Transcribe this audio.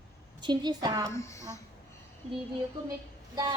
ชิ้นที่สามอ่ะ รีวิวก็ไม่ได้